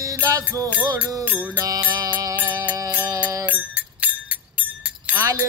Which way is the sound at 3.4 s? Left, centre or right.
Centre.